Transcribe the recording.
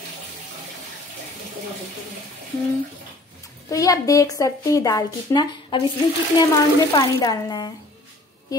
तो ये आप देख सकते हैं दाल कितना, अब इसमें कितने अमाउंट में पानी डालना है। ये।